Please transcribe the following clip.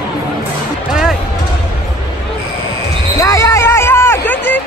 Hey. Yeah. Good defense.